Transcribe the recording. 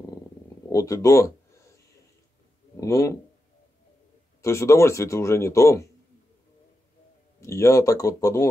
от и до. Ну, то есть удовольствие-то уже не то. Я так вот подумал.